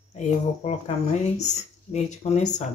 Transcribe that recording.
Aí eu vou colocar mais leite condensado.